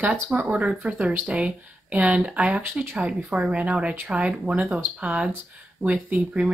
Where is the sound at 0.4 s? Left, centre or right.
Right.